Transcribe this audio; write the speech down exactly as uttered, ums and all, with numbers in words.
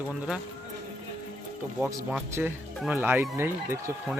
বন্ধুরা, তো বক্স বাঁধছে, কোনো লাইট নেই, দেখছো ফোনে।